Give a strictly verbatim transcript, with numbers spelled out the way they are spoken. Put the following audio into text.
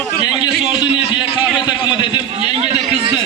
Yenge sordu ne diye, kahve takımı dedim. Yenge de kızdı.